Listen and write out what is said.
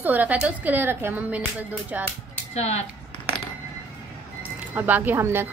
सो रखा है तो उसके लिए रखे हैं मम्मी ने बस दो चार। चार। और बाकी हमने।